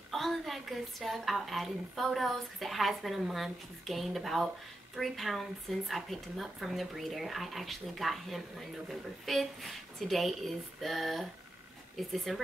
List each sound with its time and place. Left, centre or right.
0.1 s a woman's voice: centre